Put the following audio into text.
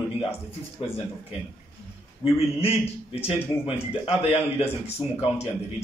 Odinga as the fifth president of Kenya. We will lead the change movement with the other young leaders in Kisumu County and the region.